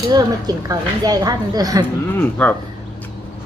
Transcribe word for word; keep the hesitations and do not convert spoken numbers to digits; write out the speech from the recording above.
เด้อมากินข้าวนำยายท่านเด้อ อืมครับ